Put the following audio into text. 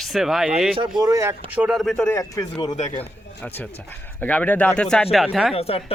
ভাই। এইসব গরু 100টার ভিতরে এক পিস গরু দেখেন। আচ্ছা আচ্ছা, গাভীটার দাঁতে 4 দাঁত। হ্যাঁ। চারটা।